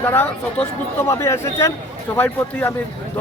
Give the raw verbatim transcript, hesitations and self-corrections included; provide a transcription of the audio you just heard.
যারা স্বতঃস্ফূর্তভাবে এসেছেন, সবার প্রতি আমি।